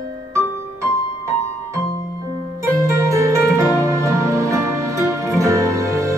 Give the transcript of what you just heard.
(no speech)